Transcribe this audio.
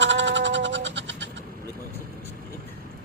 Ulit mga.